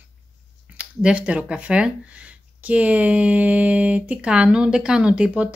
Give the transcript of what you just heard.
Δεύτερο καφέ. Και τι κάνω, δεν κάνω τίποτα.